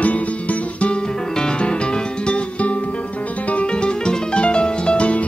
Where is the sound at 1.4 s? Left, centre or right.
Left.